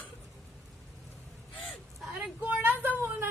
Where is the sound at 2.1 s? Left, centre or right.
Right.